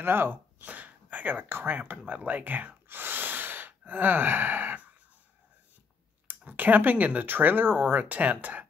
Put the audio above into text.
Know, I got a cramp in my leg. Camping in a trailer or a tent?